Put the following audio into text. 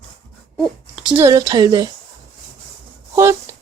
오, 진짜 랩 잘 돼. 헐.